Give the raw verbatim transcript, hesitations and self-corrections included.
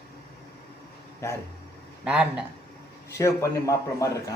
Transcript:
யார்? நான். ஷேவ் பண்ணி மாப்பிள்ளை மாதிரி இருக்கான்.